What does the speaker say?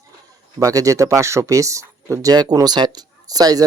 বা কেজিতে 500 পিস। তো যে কোনো সাইজের।